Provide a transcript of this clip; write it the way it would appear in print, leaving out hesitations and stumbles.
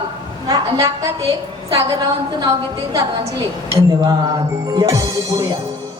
लाखात एक, सागररावांचं नाव घेते जाधवांची लेक. धन्यवाद. या माऊली, पुढे या.